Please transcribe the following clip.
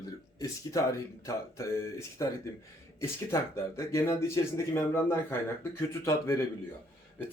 Eski tarih diyeyim, eski tanklarda genelde içerisindeki membrandan kaynaklı kötü tat verebiliyor. Ve